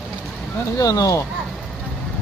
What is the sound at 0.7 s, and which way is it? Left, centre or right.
Speech, left.